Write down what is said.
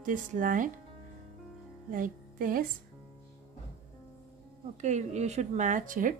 This line like this. Okay, you should match it.